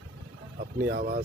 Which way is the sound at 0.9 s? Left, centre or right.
Right.